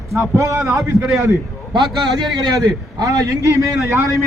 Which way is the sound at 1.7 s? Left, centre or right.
Right.